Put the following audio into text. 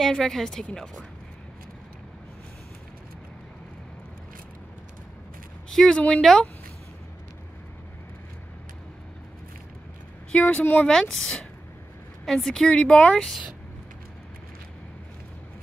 Amtrak has taken over. Here's a window. Here are some more vents and security bars.